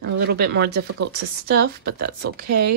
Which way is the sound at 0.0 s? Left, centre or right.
Right.